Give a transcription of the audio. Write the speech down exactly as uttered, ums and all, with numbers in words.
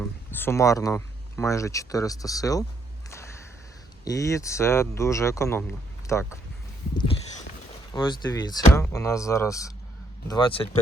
Сумарно майже чотириста сил. І це дуже економно. Так. Ось дивіться, у нас зараз двадцять п'ять.